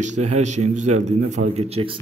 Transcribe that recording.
Her şeyin düzeldiğini fark edeceksiniz.